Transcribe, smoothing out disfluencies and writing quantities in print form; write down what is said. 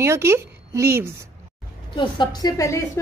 की लीव्स। तो सबसे पहले इसमें